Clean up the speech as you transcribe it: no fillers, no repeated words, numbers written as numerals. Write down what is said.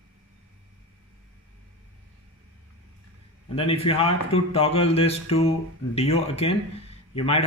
And then if you have to toggle this to DO again, you might